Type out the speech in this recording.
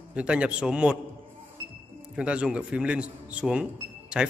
Chúng ta nhập số 1. Chúng ta dùng cái phím lên xuống trái.